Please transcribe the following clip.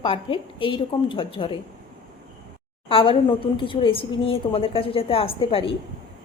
Perfect এই রকম ঝরঝরে। আবারও নতুন কিছু রেসিপি নিয়ে তোমাদের কাছে যাতে আসতে পারি।